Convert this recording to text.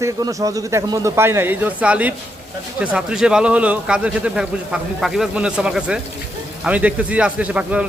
থেকে কোনো সহযোগিতা এখন পর্যন্ত পাই নাই। এই যে হচ্ছে আলিফ, সে ছাত্র হিসেবে ভালো হলেও কাজের ক্ষেত্রে ফাঁকিবাজ মনে হচ্ছে আমার কাছে। আমি দেখতেছি আজকে সে ফাঁকিবাজ।